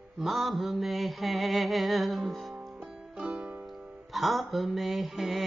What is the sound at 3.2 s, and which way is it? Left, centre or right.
Music, centre.